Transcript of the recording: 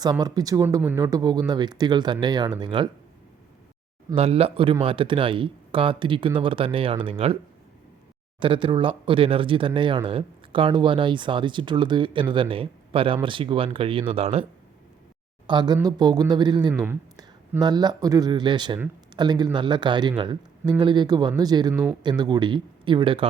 സമർപ്പിച്ചുകൊണ്ട് മുന്നോട്ട് പോകുന്ന വ്യക്തികൾ തന്നെയാണ് നിങ്ങൾ. നല്ല ഒരു മാറ്റത്തിനായി കാത്തിരിക്കുന്നവർ തന്നെയാണ് നിങ്ങൾ. അത്തരത്തിലുള്ള ഒരു എനർജി തന്നെയാണ് കാണുവാനായി സാധിച്ചിട്ടുള്ളത് എന്ന് തന്നെ പരാമർശിക്കുവാൻ കഴിയുന്നതാണ്. അകന്നു പോകുന്നവരിൽ നിന്നും നല്ല ഒരു റിലേഷൻ അല്ലെങ്കിൽ നല്ല കാര്യങ്ങൾ നിങ്ങളിലേക്ക് വന്നു ചേരുന്നു എന്നുകൂടി ഇവിടെ.